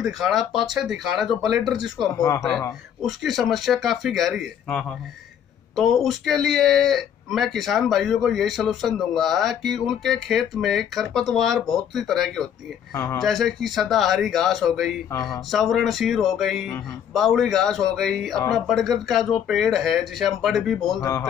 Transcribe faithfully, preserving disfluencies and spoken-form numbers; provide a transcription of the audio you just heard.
दिखाना, पाछे दिखाना, जो ब्लेडर जिसको हम बोलते हैं, हाँ, हाँ, उसकी समस्या काफी गहरी है। हाँ, हाँ, हाँ। तो उसके लिए मैं किसान भाइयों को यही सोल्यूशन दूंगा कि उनके खेत में खरपतवार बहुत सी तरह की होती है, हाँ, हाँ। जैसे कि सदाहरी घास हो गई, हाँ, हाँ। सवर्ण सीर हो गई, बावड़ी घास हो गई, अपना बड़गद का जो पेड़ है जिसे हम बड़ भी बोल हाँ, देते।